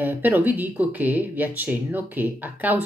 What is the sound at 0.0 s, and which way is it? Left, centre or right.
Speech, right.